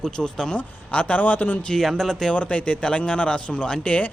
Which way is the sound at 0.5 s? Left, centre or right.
Left.